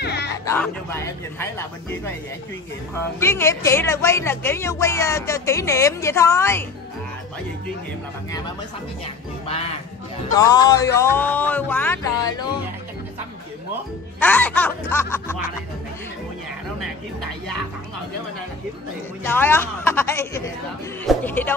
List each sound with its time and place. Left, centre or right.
0.0 s music: left
0.5 s speech: centre
3.2 s speech: centre
9.0 s music: centre
10.3 s speech: centre
14.2 s music: centre
19.2 s speech: centre
21.1 s music: centre